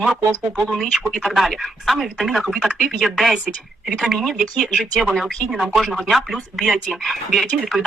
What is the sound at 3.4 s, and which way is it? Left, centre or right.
Speech, right.